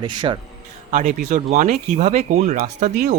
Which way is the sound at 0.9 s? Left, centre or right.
Right.